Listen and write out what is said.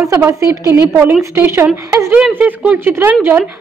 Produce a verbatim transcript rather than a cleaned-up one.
विधानसभा seat के लिए polling station S D M C school Chittaranjan.